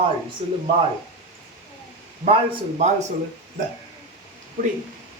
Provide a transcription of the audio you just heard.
பால் சொல்லு, பால் பால் சொல்லு, பால் சொல்லு. இந்த இப்படி.